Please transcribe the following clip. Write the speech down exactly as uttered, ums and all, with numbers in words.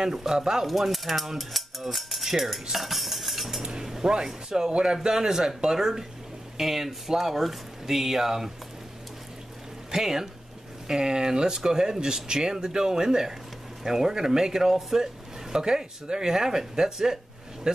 And about one pound of cherries. Right, so what I've done is I've buttered and floured the um, pan, and let's go ahead and just jam the dough in there, and we're gonna make it all fit. Okay, so there you have it. That's it.